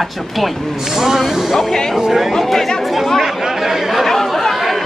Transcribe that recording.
Your point. Okay, that was fine.